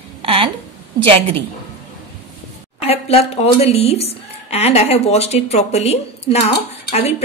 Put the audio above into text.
and jaggery. I have plucked all the leaves and I have washed it properly. Now I will